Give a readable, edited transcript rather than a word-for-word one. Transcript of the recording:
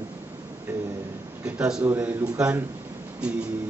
Que está sobre Luján y